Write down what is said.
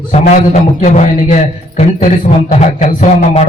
ಸಮಾಜದ ಮುಖ್ಯವಾಹಿನಿಗೆ ಕಣ್ತೆರೆಸುವಂತಹ ಕೆಲಸವನ್ನ.